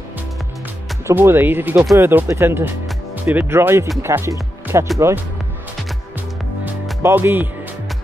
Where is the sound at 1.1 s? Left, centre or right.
Right.